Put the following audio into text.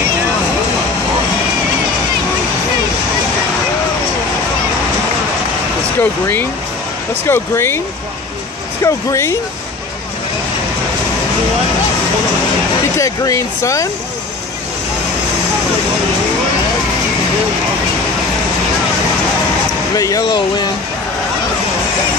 Let's go green. Let's go green. Let's go green. Get that green, son. Let yellow win.